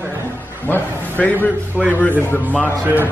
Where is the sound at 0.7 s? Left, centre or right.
Left.